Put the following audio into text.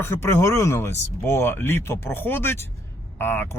Трохи пригорюнились, бо літо проходить, а